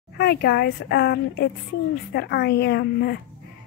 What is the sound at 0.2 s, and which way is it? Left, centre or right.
A woman's voice, left.